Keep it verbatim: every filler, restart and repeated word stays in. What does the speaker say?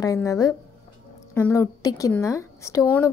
പറയുന്നത് നമ്മൾ ഒട്ടിക്കുന്ന സ്റ്റോണ്.